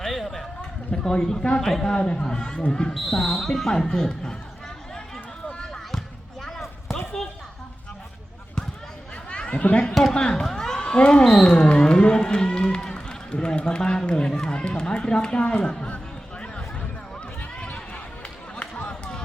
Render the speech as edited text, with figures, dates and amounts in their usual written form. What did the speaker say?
สกอร์อยู่ที่9-9นะคะหมู่13เป็นฝ่ายเสิร์ฟค่ะ แล้วคุณแม็กตบมา โอ้โห ลูกนี้ แรงมากๆเลยนะคะไม่สามารถรับได้หรอกค่ะ